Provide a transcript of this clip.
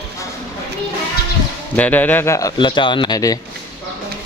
เดี๋ยว เราจะเอาอันไหนดี